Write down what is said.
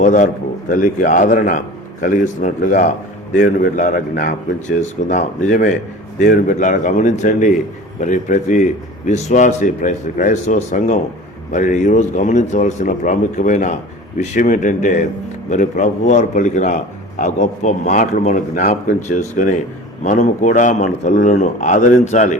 ఓదార్పు, తల్లికి ఆదరణ కలిగిస్తున్నట్లుగా దేవుని బిడ్డలారా జ్ఞాపకం చేసుకుందాం. నిజమే, దేవుని బిడ్డలారా గమనించండి. మరి ప్రతి విశ్వాసి, క్రైస్తవ సంఘం మరి ఈరోజు గమనించవలసిన ప్రాముఖ్యమైన విషయం ఏంటంటే, మరి ప్రభువారు పలికిన ఆ గొప్ప మాటలు మనం జ్ఞాపకం చేసుకుని మనము కూడా మన తల్లులను ఆదరించాలి.